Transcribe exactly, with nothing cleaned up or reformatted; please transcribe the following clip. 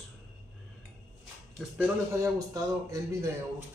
Espero les haya gustado el video.